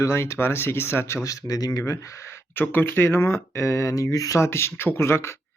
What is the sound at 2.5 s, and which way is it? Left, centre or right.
Speech, left.